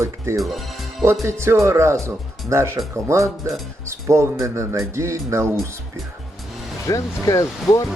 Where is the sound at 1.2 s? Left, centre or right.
Right.